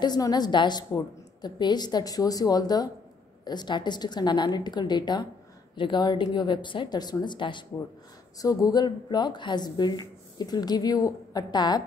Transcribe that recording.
It is known as dashboard, the page that shows you all the statistics and analytical data regarding your website, that's known as dashboard. So Google Blog has built, it will give you a tab.